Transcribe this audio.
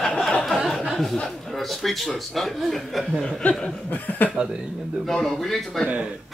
Speechless, huh? Ja, det är ingen dum. No, we need to make